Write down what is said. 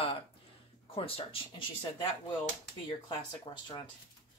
cornstarch. And she said that will be your classic restaurant.